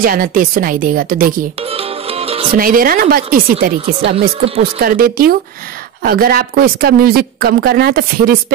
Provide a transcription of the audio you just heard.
ज़्यादा तेज सुनाई देगा। तो देखिए सुनाई दे रहा ना, बस इसी तरीके से। अब मैं इसको पुश कर देती हूँ। अगर आपको इसका म्यूजिक कम करना है तो फिर इस पे।